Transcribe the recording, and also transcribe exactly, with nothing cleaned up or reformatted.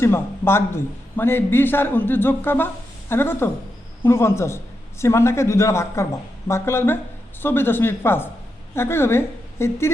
সীমা ভাগ দুই, মানে এই বিশ আর উনত্রিশ যোগ করবা, আসবে কত? উনপঞ্চাশ। সীমানাকে দুই দ্বারা ভাগ করবা, ভাগ করলে আসবে চব্বিশ দশমিক পাঁচ। একইভাবে এই তিরিশ।